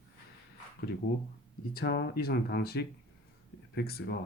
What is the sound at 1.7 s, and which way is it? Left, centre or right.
Speech, left.